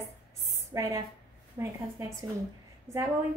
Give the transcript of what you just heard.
S right after when it comes next to an E. Is that what we